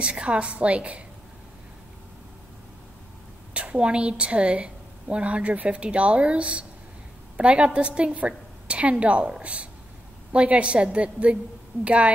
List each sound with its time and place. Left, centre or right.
0.0 s a woman's voice: right
3.5 s a woman's voice: right